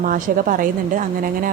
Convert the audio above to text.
തമാശയൊക്കെ പറയുന്നുണ്ട്. അങ്ങനെ അങ്ങനെ.